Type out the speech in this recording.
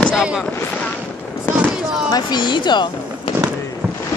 Ciao. Ma è finito? Sì.